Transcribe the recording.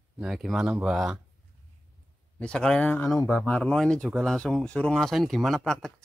Nah, gimana Mbah? Ini sekalian anu Mbah Marno ini juga langsung suruh ngasain gimana praktek.